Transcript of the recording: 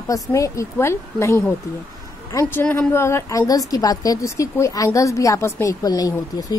आपस में इक्वल नहीं होती है। एंड चिल्ड्रन, हम लोग अगर एंगल्स की बात करें तो इसकी कोई एंगल्स भी आपस में इक्वल नहीं होती है। सो।